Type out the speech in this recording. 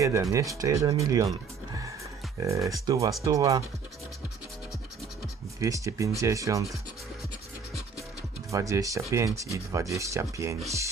Jeden, jeszcze 1 milion. Stuwa, stuwa. 250. 25 i 25.